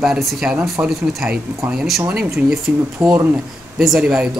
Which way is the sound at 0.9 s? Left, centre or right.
Centre.